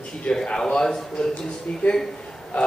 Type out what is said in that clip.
Strategic allies, politically speaking.